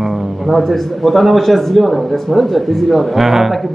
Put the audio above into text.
Она вот сейчас зеленая, вот я смотрю на тебя, ты зеленая. Вот она так и.